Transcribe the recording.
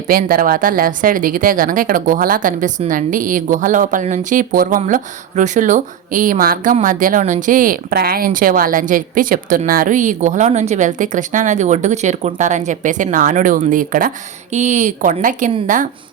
అయిపోయిన తర్వాత left side దిగితే కనుక ఇక్కడ గుహలా కనిపిస్తుందండి. ఈ గుహ లోపల నుంచి పూర్వంలో ఋషులు ఈ మార్గం మధ్యలో నుంచి ప్రయాణించే వాళ్ళని చెప్పి చెప్తున్నారు. ఈ గుహలో నుంచి వెళ్తే కృష్ణానది ఒడ్డుకు చేరుకుంటారని చెప్పేసి నానుడి ఉంది ఇక్కడ. ఈ కొండ కింద.